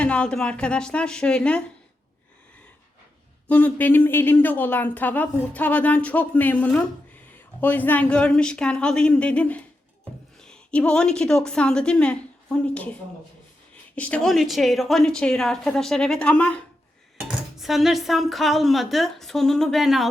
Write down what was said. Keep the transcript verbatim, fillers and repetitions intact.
Aldım arkadaşlar. Şöyle. Bunu benim elimde olan tava. Bu tavadan çok memnunum. O yüzden görmüşken alayım dedim. İbo on iki doksandı değil mi? on iki. İşte on üç euro. on üç euro arkadaşlar. Evet ama sanırsam kalmadı. Sonunu ben aldım.